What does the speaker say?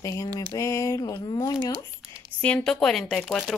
Déjenme ver los moños. 144